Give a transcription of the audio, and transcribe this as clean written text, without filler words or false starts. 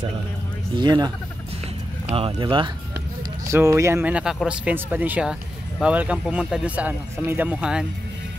So, yun oh. Oh, di ba? So, yan, may naka-cross fence pa din siya. Bawal kang pumunta dun sa ano, sa may damuhan.